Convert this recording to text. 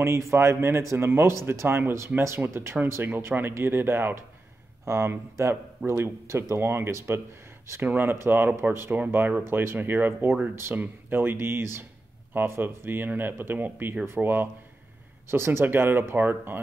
25 minutes, and the most of the time was messing with the turn signal, trying to get it out. That really took the longest, but just going to run up to the auto parts store and buy a replacement here. I've ordered some LEDs off of the internet, but they won't be here for a while. So since I've got it apart,